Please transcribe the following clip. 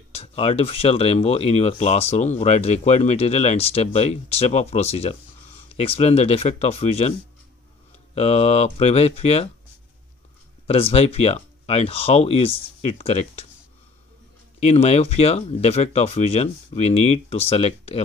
Artificial rainbow in your classroom. Write required material and step by step of procedure. Explain the defect of vision, presbyopia, and how is it correct. In myopia, defect of vision, we need to select a